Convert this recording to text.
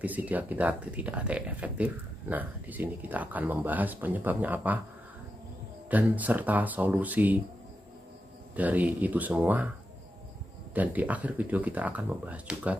Insektisida kita tidak ada efektif. Nah, di sini kita akan membahas penyebabnya apa dan serta solusi dari itu semua. Dan di akhir video kita akan membahas juga